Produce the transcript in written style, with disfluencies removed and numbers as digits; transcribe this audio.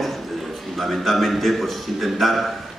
Fundamentalmente, pues, es intentar